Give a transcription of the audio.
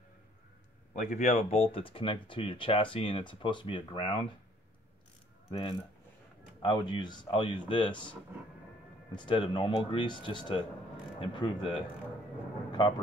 Like if you have a bolt that's connected to your chassis and it's supposed to be a ground, then I'll use this instead of normal grease just to improve the copper.